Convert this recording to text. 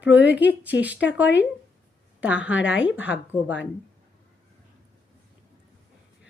প্রয়োগের চেষ্টা করেন তাহারাই ভাগ্যবান।